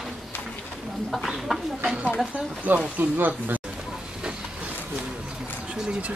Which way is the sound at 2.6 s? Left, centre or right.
Right.